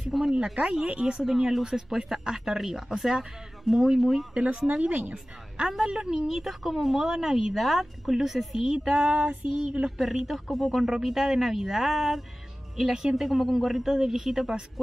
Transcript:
Así como en la calle, y eso tenía luces puestas hasta arriba, o sea, muy muy de los navideños. Andan los niñitos como modo Navidad, con lucecitas, y los perritos como con ropita de Navidad, y la gente como con gorritos de viejito.